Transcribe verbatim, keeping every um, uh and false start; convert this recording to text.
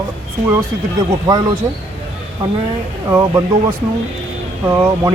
સુવ્યવસ્થિત રીતે ગોઠવાયેલો છે અને અ, બંદોબસ્તનું.